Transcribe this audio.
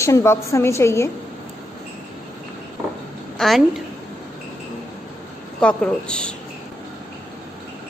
Box हमें चाहिए and cockroach.